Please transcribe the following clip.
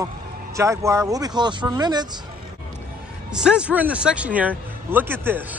Jaguar will be closed for minutes. Since we're in this section here, look at this.